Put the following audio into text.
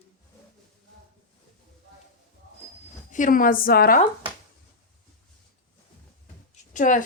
Фірма Zara. Ще.